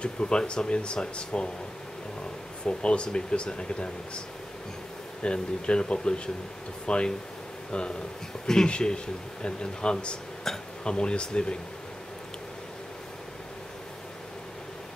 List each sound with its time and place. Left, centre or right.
0.0 s speech: left
2.6 s speech: left
5.2 s speech: left
8.6 s speech: left
10.5 s speech: centre
10.8 s speech: left